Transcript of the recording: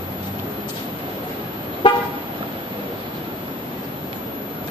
(no speech)